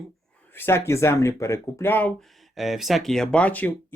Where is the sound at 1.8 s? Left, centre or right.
Left.